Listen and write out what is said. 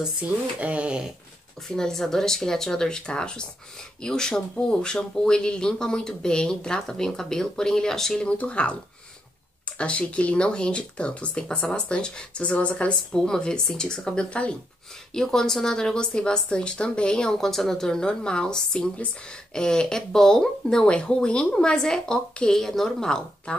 Assim, o finalizador, acho que ele é ativador de cachos. E o shampoo ele limpa muito bem, hidrata bem o cabelo, porém eu achei ele muito ralo. Achei que ele não rende tanto, você tem que passar bastante. Se você gosta daquela espuma, sentir que seu cabelo tá limpo. E o condicionador eu gostei bastante também, é um condicionador normal, simples. É bom, não é ruim, mas é ok, é normal, tá?